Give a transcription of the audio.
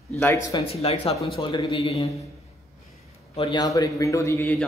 Lights, fancy lights आपको install करके दी गई हैं। और यहाँ पर एक विंडो दी गई है।